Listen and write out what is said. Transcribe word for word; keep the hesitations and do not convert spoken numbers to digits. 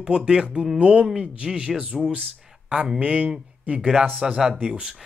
Poder do nome de Jesus. Amém e graças a Deus.